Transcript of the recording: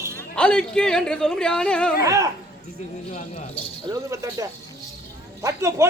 அழுக்கு என்று சொல்ல முடியாது. அது வந்து தட்டுல.